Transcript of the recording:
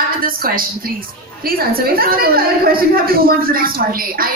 With this question, please. Please answer me. That's an invalid question. You have to move on to the next one. Okay, I